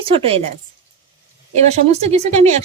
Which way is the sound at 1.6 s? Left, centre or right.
Centre.